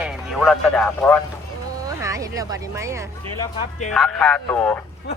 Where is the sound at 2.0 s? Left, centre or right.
Centre.